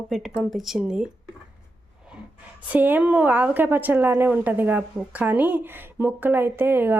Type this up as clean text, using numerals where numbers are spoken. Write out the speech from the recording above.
పెట్టి పంపించింది. సేమ్ ఆవకాయ పచ్చడిలానే ఉంటుంది కానీ ముక్కలు అయితే.